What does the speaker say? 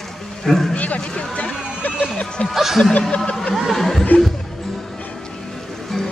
ฮะ ดีกว่าที่ฟิวเจอร์ ใช่